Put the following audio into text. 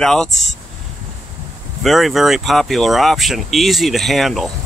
Outs. Very, very popular option, easy to handle.